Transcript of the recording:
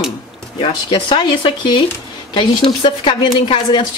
Eu acho que é só isso aqui, que a gente não precisa ficar vindo em casa dentro de